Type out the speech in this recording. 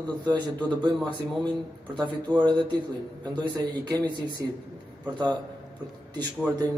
Do të thoja që duhet të bëjmë maksimumin për ta fituar edhe titullin. Mendoj se i kemi cilësitë për t'i shkuar deri.